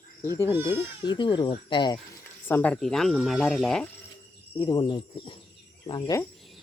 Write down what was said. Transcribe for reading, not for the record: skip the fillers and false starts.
இது ஒரு ஒத்த செம்பருத்தி தான், மலரலை. இது ஒன்று இருக்குது. வாங்க.